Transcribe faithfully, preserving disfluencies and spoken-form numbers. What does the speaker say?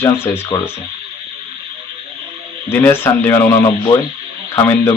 Run Chase করেছে। দিনেশ চান্দিমাল উনানব্বই, কামিন্দু।